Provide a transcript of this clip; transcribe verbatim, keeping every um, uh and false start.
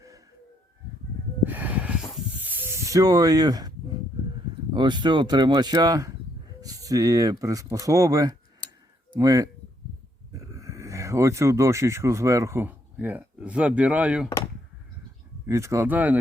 З цього, ось цього тримача, з цієї приспособи ми оцю дощечку зверху я забираю, відкладаю.